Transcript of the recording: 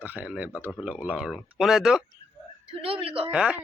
খাই এনে বাটৰ ফালে ওলাওঁ। আৰু কোনে এইটো? ধুনু বুলি কয়। হা।